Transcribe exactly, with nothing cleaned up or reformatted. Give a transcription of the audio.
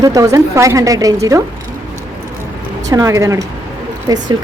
ಇದು thousand five hundred range ಇದು. ಚೆನ್ನಾಗಿದೆ ನೋಡಿ, ಪೇಸ್ಟಲ್.